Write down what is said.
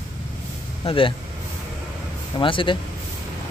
Ada. Yang mana sih dia?